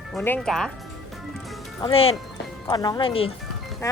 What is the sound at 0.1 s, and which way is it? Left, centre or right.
Speech, centre.